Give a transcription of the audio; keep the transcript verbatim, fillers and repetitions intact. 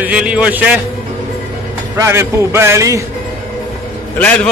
Dzieliło się prawie pół beli. Ledwo.